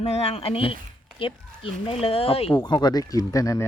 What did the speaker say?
เนือง อันนี้เก็บกิ๋นได้เลย เฮาปลูกเฮาก็ได้กิ๋นแต่นั้นเนี่ย